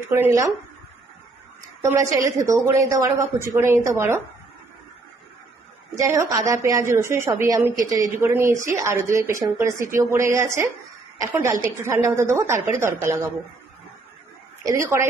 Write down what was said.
করে নিলাম। তোমরা চাইলে থেতেও করে নিতে পারো বা কুচি করে নিতে পারো। যাই হোক, আদা, পেঁয়াজ, রসুন সবই আমি কেটে রেডি করে নিয়েছি। আর ওদিকে প্রেশার কুকারে সিটিও পড়ে গেছে। এখন ডালটা একটু ঠান্ডা হতে দেবো, তারপরে তড়কা লাগাবো। এদিকে কড়াই।